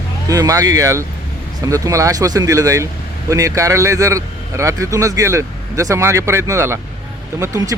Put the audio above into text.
तुम्ही मागे घ्याल, समजा तुम्हाला आश्वासन दिलं जाईल, पण हे कार्यालय जर रात्रीतूनच गेलं, जसं मागे प्रयत्न झाला, तर मग तुमची.